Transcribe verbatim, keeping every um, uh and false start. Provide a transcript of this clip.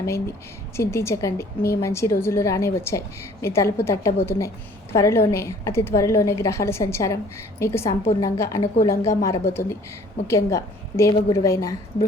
చింతించకండి, మీ మంచి రోజులు రానే వచ్చాయి. మీ తలుపు తట్టబోతున్నాయి. త్వరలోనే, అతి త్వరలోనే గ్రహాల సంచారం మీకు సంపూర్ణంగా అనుకూలంగా మారబోతుంది. ముఖ్యంగా దేవగురువైన.